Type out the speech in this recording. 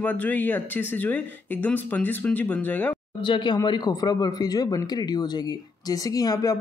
बाद जो है ये अच्छे से जो है एकदम स्पंजी स्पंजी बन जाएगा। अब जाके हमारी खोपरा बर्फी जो है बन के रेडी हो जाएगी। जैसे कि यहाँ पे आप।